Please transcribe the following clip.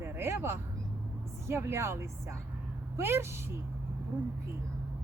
Деревах з'являлися перші бруньки.